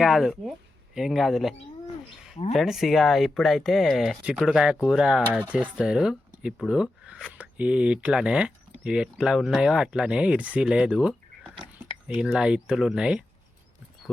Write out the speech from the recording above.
కాదు, ఏం కాదులే ఫ్రెండ్స్. ఇక ఇప్పుడైతే చిక్కుడుకాయ కూర చేస్తారు. ఇప్పుడు ఈ ఇట్లానే ఇవి ఎట్లా ఉన్నాయో అట్లానే, ఇరిసి లేదు, ఇలా ఇత్తులు ఉన్నాయి.